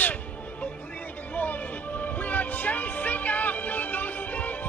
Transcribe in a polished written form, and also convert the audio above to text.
We are chasing after those things.